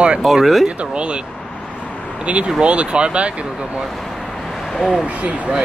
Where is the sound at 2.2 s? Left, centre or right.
Right.